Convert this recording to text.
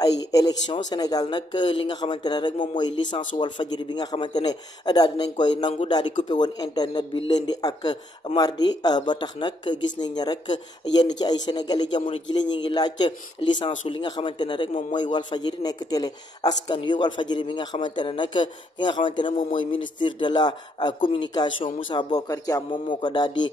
Ay élection Sénégal nag, li nga xamante ne rek moom mooy licence Walfadjri bi nga xamante ne daal dinañ koy nangu, daal di coupé woon internet bi lundi ak mardi. Ba tax nag gis nañ ne rek yenn ci ay sénégalais jamono ji la ñu ngi laaj licence li nga xamante ne rek moom mooy Walfadjri, nekk télé askan wi. Walfadjri bi nga xamante ne nag ki nga xamante ne moom mooy ministre de la communication Moussa Bocar Thiam moom moo ko daal di.